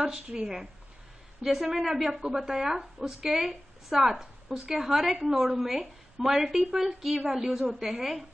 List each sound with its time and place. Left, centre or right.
0.0 s speech: right
1.4 s speech: centre